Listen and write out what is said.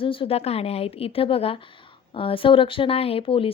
अजूनसुद्धा कहाण्या आहेत. इथं बघा, संरक्षण आहे पोलीस.